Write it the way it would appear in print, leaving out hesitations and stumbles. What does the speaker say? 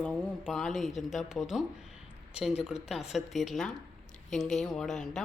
பாலும் இருந்தால் போதும், செஞ்சு கொடுத்து அசத்திடலாம். எங்கேயும் ஓட வேண்டாம்.